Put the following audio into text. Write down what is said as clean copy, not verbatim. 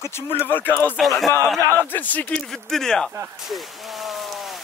كنت مولف ال carrosse والحمار، ما عرفت هادشي كاين في الدنيا.